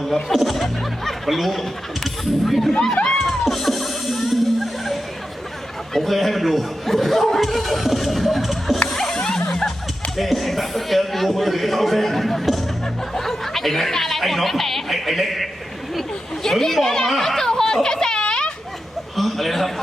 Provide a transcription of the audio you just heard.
ครับ มันรู้ ผมเคยให้มันดู นี่ไอ้สัตว์ต้องเจอกูมือถือเข้าเส้น ไอ้นั่นไอ้น้องไอ้เล็ก มึงบอกมา สู่โหนกระแส อะไรนะครับ